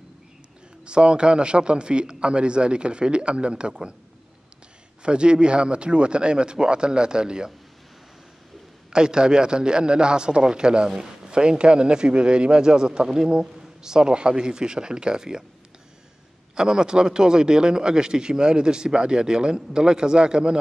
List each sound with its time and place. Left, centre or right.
0.8 s a man's voice: right
5.0 s a man's voice: right
8.9 s a man's voice: centre
16.5 s a man's voice: centre